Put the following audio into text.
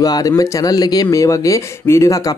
අනිවාර්යයෙන්ම channel එකේ මේ වගේ වීඩියෝ එකක්.